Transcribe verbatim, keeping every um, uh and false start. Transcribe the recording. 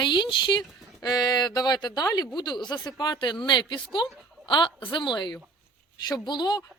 Інші, е, давайте далі буду засипати не піском, а землею, щоб було.